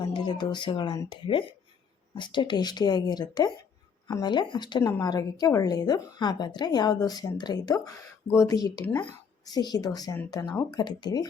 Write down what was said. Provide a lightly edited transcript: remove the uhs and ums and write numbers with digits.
ಬಂದಿದೆ ದೋಸೆಗಳಂಥೇಳಿ. ಅಷ್ಟೇ ಟೇಸ್ಟಿಯಾಗಿರುತ್ತೆ, ಆಮೇಲೆ ಅಷ್ಟೇ ನಮ್ಮ ಆರೋಗ್ಯಕ್ಕೆ ಒಳ್ಳೆಯದು. ಹಾಗಾದರೆ ಯಾವ ದೋಸೆ ಅಂದರೆ ಇದು ಗೋಧಿ ಹಿಟ್ಟಿನ ಸಿಹಿ ದೋಸೆ ಅಂತ ನಾವು ಕರಿತೀವಿ.